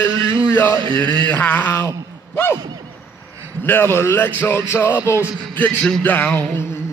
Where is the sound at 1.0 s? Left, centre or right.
Right.